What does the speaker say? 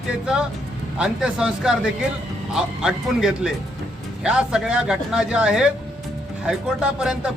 त्याचं अंत्यसंस्कार देखील आटपून घेतले. ह्या सगळ्या घटना ज्या आहेत हायकोर्टापर्यंत.